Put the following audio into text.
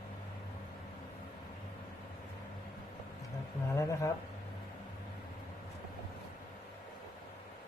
นะครับมาแล้วนะครับ